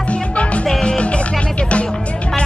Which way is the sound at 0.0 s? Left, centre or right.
Left.